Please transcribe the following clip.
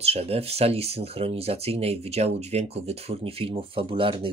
Potrzebę, w sali synchronizacyjnej Wydziału Dźwięku Wytwórni Filmów Fabularnych.